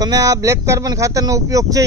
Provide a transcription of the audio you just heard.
તમે આ black carbon ખાતરનો ઉપયોગ છે.